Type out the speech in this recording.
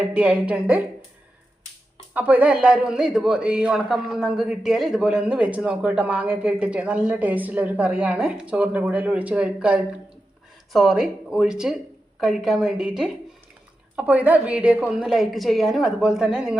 Ready ആയിട്ടുണ്ട്. അപ്പോൾ ഇതെല്ലാവരും ഒന്ന് ഇതുപോലെ ഈ ഉണക്കം നങ്ക് കിട്ടിയാൽ ഇതുപോലെ ഒന്ന് വെച്ച് നോക്കൂ കേട്ടോ. മാങ്ങയൊക്കെ ഇട്ടിട്ട് നല്ല ടേസ്റ്റുള്ള ഒരു കറിയാണ്. ചോറിന്റെ കൂടെ ഒഴിച്ച് കഴിക്കാൻ വേണ്ടിയിട്ട്. അപ്പോൾ ഇത് വീഡിയോക്ക് ഒന്ന് ലൈക്ക് ചെയ്യാനും അതുപോലെ തന്നെ നിങ്ങൾ.